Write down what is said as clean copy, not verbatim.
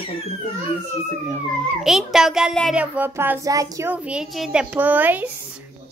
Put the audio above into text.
Então, galera, eu vou pausar aqui o vídeo e depois.